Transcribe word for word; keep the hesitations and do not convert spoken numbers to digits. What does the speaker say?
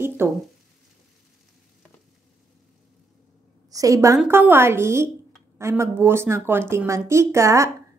Ito. Sa ibang kawali ay magbuhos ng konting mantika.